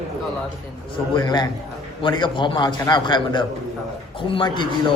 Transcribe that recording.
ก็100% สมบูรณ์แข็งแรง วันนี้ก็พร้อมมาเอาชนะกับใครเหมือนเดิม คุมมากี่กิโล